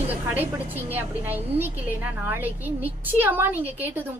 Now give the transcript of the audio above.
நீங்க கடைபிடிச்சீங்க அப்படின்னா இன்னைக்கு இல்லைன்னா நாளைக்கு நிச்சயமா நீங்க கேட்டது.